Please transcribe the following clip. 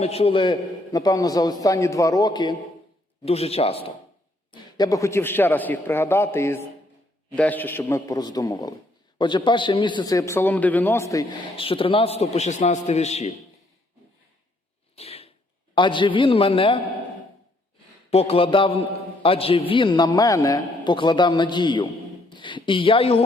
Ми чули, напевно, за останні 2 роки дуже часто. Я би хотів ще раз їх пригадати і дещо, щоб ми пороздумували. Отже, перше місце – це є Псалом 90, з 14 по 16 вірші. Адже він на мене покладав надію, і я його